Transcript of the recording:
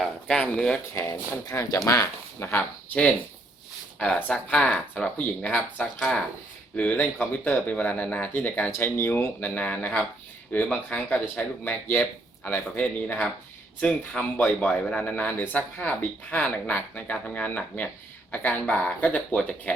กล้ามเนื้อแขนค่อนข้างจะมากนะครับ เช่น ซักผ้าสำหรับผู้หญิงนะครับ ซักผ้าหรือเล่นคอมพิวเตอร์เป็นเวลานานๆที่ในการใช้นิ้วนานๆนะครับ หรือบางครั้งก็จะใช้ลูกแม็กเย็บอะไรประเภทนี้นะครับ ซึ่งทำบ่อยๆ เวลานานๆ หรือซักผ้าบิดผ้าหนักๆ ในการทำงานหนักเนี่ยอาการบ่าก็จะปวดจากแขน